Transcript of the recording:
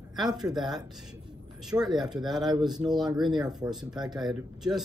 After that, shortly after that, I was no longer in the Air Force. In fact, I had just